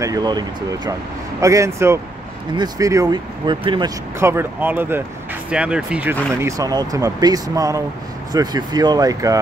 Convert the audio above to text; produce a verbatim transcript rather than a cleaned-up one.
That you're loading into the truck. Again, so in this video, we, we're pretty much covered all of the standard features in the Nissan Altima base model. So if you feel like uh,